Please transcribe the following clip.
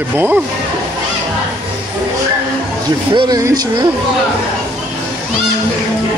Bom? Diferente, né?